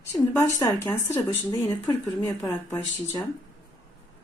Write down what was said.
Şimdi başlarken sıra başında yine pırpırımı yaparak başlayacağım.